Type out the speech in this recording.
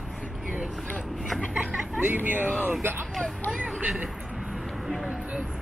Secure. Leave me alone. I'm like, wait a minute. You were just.